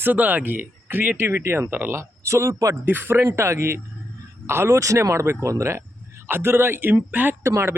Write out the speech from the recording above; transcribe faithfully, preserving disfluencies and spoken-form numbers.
ಹೊಸದಾಗಿ ಕ್ರಿಯೇಟಿವಿಟಿ ಅಂತಾರಲ್ಲ, ಸ್ವಲ್ಪ ಡಿಫ್ರೆಂಟಾಗಿ ಆಲೋಚನೆ ಮಾಡಬೇಕು ಅಂದರೆ ಅದರ ಇಂಪ್ಯಾಕ್ಟ್ ಮಾಡಬೇಕು.